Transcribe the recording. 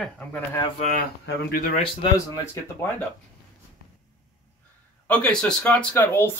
I'm gonna have him do the rest of those, and let's get the blind up. Okay, so Scott's got all